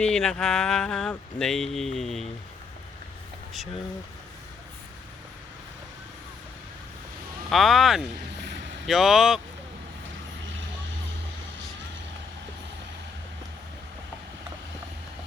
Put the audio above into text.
นี่นะครับใน ชื่อ อ้อน ยก